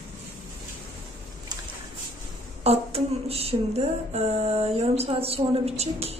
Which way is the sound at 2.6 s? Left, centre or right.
Right.